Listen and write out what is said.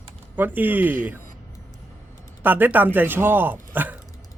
กด E ตัดได้ตามใจชอบ